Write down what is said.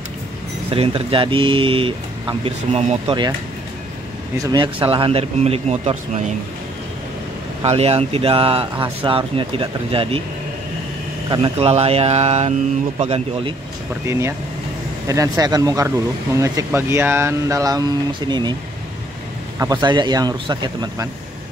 Sering terjadi hampir semua motor ya. Ini sebenarnya kesalahan dari pemilik motor sebenarnya ini. Hal yang tidak seharusnya tidak terjadi karena kelalaian lupa ganti oli seperti ini ya. Jadi nanti saya akan bongkar dulu, mengecek bagian dalam mesin ini apa saja yang rusak ya teman-teman.